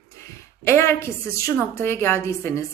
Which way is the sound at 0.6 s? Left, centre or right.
Left.